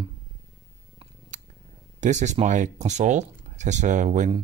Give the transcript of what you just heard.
This is my console. It has a Win.